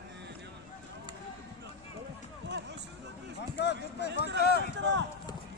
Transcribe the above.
Ванка, Ванка!